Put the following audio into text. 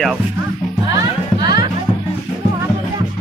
આવશે.